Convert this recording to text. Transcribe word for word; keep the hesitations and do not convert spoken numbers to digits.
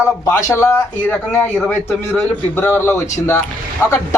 భాషలా ఈ రకంగా ఇరవై తొమ్మిది రోజులు ఫిబ్రవరిలో వచ్చిందా? ఒక.